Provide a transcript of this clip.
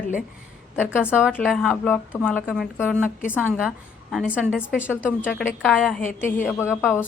तर कसा वाटला हा ब्लॉग तुम्हाला कमेंट करून नक्की सांगा. आणि संडे स्पेशल तुमच्याकडे काय आहे तेही बघा. पाऊस.